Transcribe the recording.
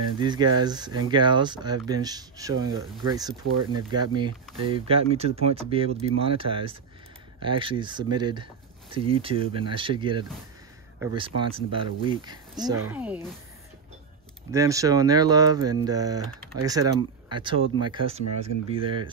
And these guys and gals, I've been showing a great support, and they've got me to the point to be able to be monetized. I actually submitted to YouTube, and I should get a response in about a week. So nice. Them showing their love, and like I said, I told my customer I was going to be there.